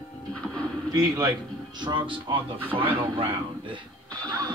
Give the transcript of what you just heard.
Beat like Trunks on the final round.